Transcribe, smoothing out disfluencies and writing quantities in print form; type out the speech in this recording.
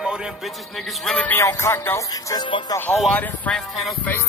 More than bitches, niggas really be on cock though. Just fuck the hoe out in France, paint her face.